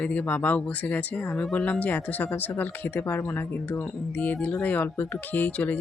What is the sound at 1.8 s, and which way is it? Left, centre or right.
Speech, left.